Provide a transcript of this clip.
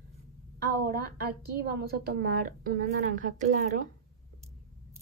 Ahora aquí vamos a tomar una naranja claro.